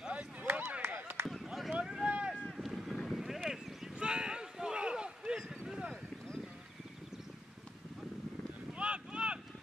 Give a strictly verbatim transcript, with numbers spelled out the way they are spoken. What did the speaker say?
Hästi, Arvo on üles! Ees! Kurat, üles!